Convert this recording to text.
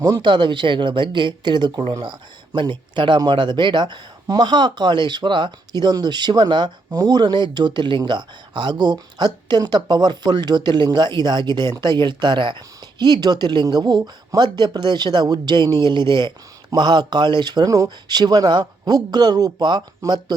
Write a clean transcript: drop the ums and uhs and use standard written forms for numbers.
ಮುಂತಾದ ವಿಷಯಗಳ ಬಗ್ಗೆ ತಿಳಿದುಕೊಳ್ಳೋಣ. ಬನ್ನಿ, ತಡ ಮಾಡೋದು ಬೇಡ. ಮಹಾಕಾಳೇಶ್ವರ ಇದೊಂದು ಶಿವನ ಮೂರನೇ ಜ್ಯೋತಿರ್ಲಿಂಗ ಹಾಗೂ ಅತ್ಯಂತ ಪವರ್ಫುಲ್ ಜ್ಯೋತಿರ್ಲಿಂಗ ಇದಾಗಿದೆ ಅಂತ ಹೇಳ್ತಾರೆ. ಈ ಜ್ಯೋತಿರ್ಲಿಂಗವು ಮಧ್ಯಪ್ರದೇಶದ ಉಜ್ಜಯಿನಿಯಲ್ಲಿದೆ. ಮಹಾಕಾಳೇಶ್ವರನು ಶಿವನ ಉಗ್ರ ರೂಪ ಮತ್ತು.